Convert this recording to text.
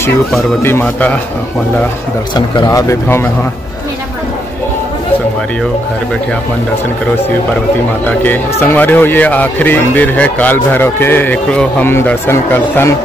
शिव पार्वती माता आप मन ला दर्शन करा देता हूँ मैं। हाँ संगवारी हो, घर बैठे आप मन दर्शन करो शिव पार्वती माता के। संगवारी हो, ये आखिरी मंदिर है काल भैरव के, एक हम दर्शन करथन।